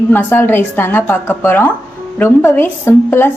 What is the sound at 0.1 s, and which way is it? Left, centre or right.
Speech, left.